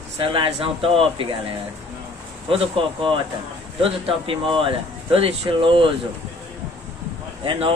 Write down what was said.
Celularzão top, galera. Todo cocota, todo top moda, todo estiloso. É nóis.